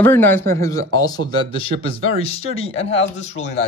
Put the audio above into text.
A very nice mechanism is also that the ship is very sturdy and has this really nice